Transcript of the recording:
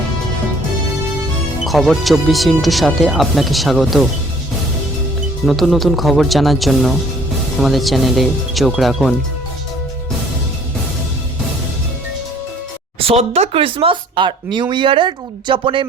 খবর 24 ইন্টুর সাথে আপনাকে স্বাগত। নতুন নতুন খবর জানার জন্য আমাদের চ্যানেলে চোখ রাখুন। সদ্য ক্রিসমাস আর নিউ ইয়ারের উদযাপনে।